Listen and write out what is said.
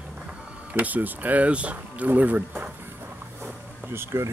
This is as delivered. Just got